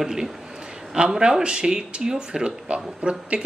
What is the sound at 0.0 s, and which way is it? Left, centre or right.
A man's voice, centre.